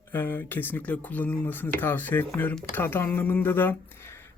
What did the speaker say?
Kesinlikle kullanılmasını tavsiye etmiyorum. Tat anlamında da.